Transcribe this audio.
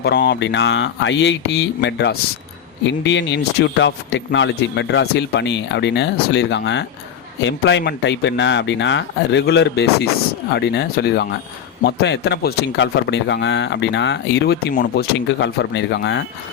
அப்புறம் அப்படின்னா IIT Madras, Indian Institute of Technology மெட்ராஸில் பணி அப்படின்னு சொல்லியிருக்காங்க. எம்ப்ளாய்மெண்ட் டைப் என்ன அப்படின்னா ரெகுலர் பேசிஸ் அப்படின்னு சொல்லியிருக்காங்க. மொத்தம் எத்தனை posting call for பண்ணியிருக்காங்க அப்படின்னா 23 போஸ்டிங்க்கு கால்ஃபர் பண்ணியிருக்காங்க.